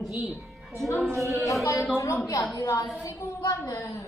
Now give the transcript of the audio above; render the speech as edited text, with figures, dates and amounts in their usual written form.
약간 그런 게 아니라 시공간을.